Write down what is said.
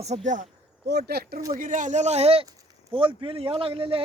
सध्या तो ट्रॅक्टर वगैरे आलेला आहे, पोल फिल या लागलेले आहे.